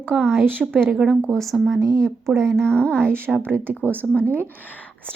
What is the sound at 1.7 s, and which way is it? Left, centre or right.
Speech, right.